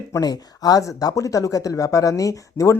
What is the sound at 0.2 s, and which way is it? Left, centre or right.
Speech, left.